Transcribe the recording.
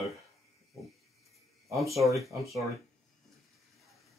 I'm sorry, I'm sorry.